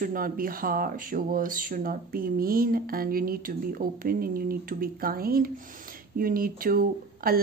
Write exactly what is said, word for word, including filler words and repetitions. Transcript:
Should not be harsh, your words should not be mean, and you need to be open and you need to be kind. You need to allow.